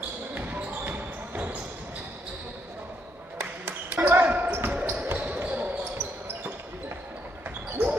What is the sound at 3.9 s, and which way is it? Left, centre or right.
Basketball bounce, right.